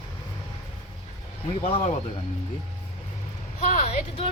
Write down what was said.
মুই কি পালাবার বাদ এখানে নাকি? হ্যাঁ, এটা।